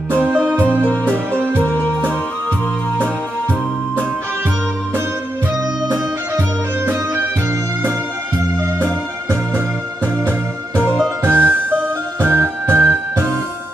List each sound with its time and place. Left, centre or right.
1.4 s music: right
1.7 s music: left
8.7 s music: right
11.2 s music: right